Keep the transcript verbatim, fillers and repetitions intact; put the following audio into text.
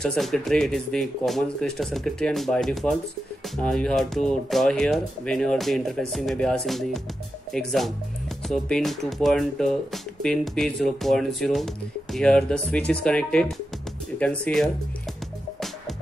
Circuitry, it is the common crystal circuitry, and by default uh, you have to draw here whenever the interfacing may be asked in the exam. So pin two point uh, pin P zero point zero, here the switch is connected, you can see here.